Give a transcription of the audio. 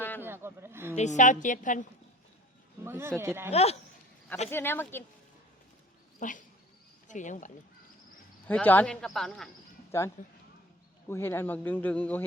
ได้ 27,000 27 เอาไปซื้อแนวมากิน ไป ซื้อหยังบัดนี้ เฮ้ย จอน เห็นกระเป๋านะหั่น จอน กูเห็นอันบักดึงๆ กู